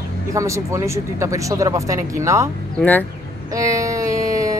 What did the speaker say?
Είχαμε συμφωνήσει ότι τα περισσότερα από αυτά είναι κοινά. Ναι.